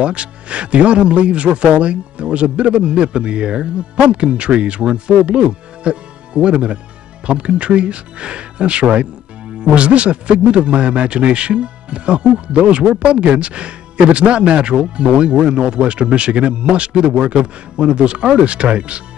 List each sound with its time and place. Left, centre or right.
0.0 s a man's voice: right